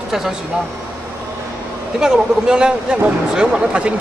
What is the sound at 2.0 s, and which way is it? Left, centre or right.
Speech, centre.